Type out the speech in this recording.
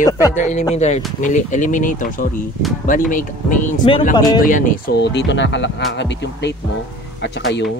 Yung fender eliminator, sorry. Bali may install lang dito yan eh. So dito nakakabit yung plate mo at saka yung